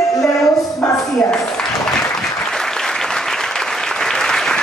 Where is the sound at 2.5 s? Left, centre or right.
Centre.